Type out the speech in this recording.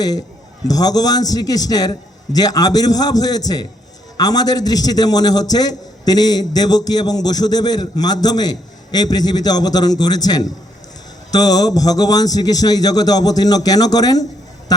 ভগবান শ্রীকৃষ্ণের যে আবির্ভাব হয়েছে, আমাদের দৃষ্টিতে মনে হচ্ছে তিনি দেবকী এবং বসুদেবের মাধ্যমে এই পৃথিবীতে অবতরণ করেছেন। তো ভগবান শ্রীকৃষ্ণ এই জগতে অবতীর্ণ কেন করেন?